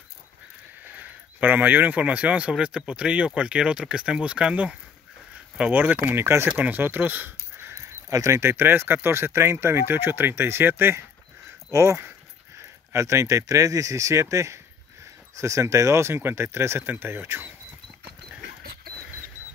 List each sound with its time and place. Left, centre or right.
0.8 s speech: right
5.7 s speech: right
6.2 s speech: right
6.6 s speech: right
7.6 s a sound: right
8.1 s speech: right
8.4 s speech: right
11.7 s speech: right